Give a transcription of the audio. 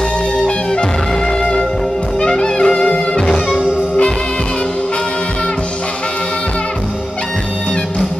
(no speech)